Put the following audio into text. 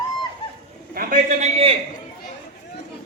थांबायचं नाहीये.